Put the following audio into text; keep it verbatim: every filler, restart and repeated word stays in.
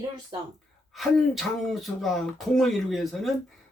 이룰성. 한 장수가 공을 이루기 위해서는.